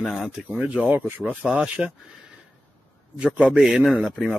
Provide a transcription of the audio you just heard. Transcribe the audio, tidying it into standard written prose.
Come gioco sulla fascia, giocò bene nella prima.